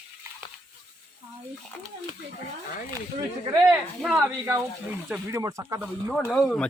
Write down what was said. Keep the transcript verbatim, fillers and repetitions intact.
ವೀಕ್ಷಕರೇ, ನಾವೀಗ ವಿಡಿಯೋ ಮಾಡಿ ಸಕ್ಕತ್ತ ನೋಡ್ಲು.